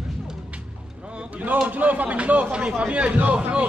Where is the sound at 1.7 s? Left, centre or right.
Right.